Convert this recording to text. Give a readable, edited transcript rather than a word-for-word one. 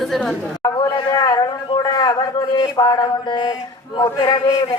உலக அருளும் கூட அவர் துதி பாட உண்டு. முப்பிறவி.